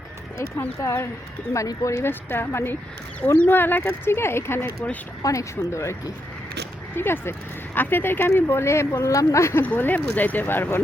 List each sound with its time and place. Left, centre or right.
1.5 s speech: left
2.0 s speech: left
5.2 s speech: left
6.9 s speech: left
9.6 s speech: left